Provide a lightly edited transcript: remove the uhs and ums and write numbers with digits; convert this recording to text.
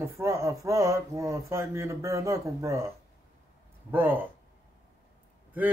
A fraud, want to fight me in a bare knuckle brawl.